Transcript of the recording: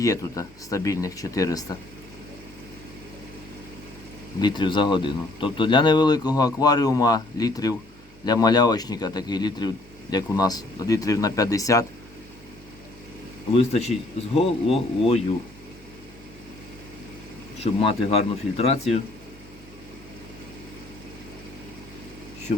Є тут стабільних 400 літрів за годину. Тобто для невеликого акваріума літрів, для малявочника такий літрів, як у нас, літрів на 50 вистачить з головою, щоб мати гарну фільтрацію. Щоб